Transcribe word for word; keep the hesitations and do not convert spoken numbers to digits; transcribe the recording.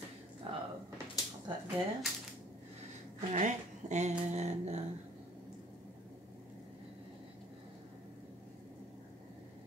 Oh, put that there. All right, and uh,